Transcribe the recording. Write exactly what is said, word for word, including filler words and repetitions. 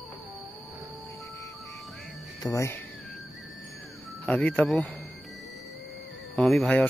तो भाई अभी तब हम ही भाई और।